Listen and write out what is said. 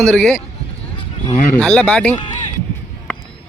வந்திருக்கு. 6. நல்ல பேட்டிங்.